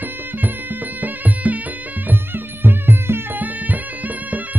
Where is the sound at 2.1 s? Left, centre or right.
Right.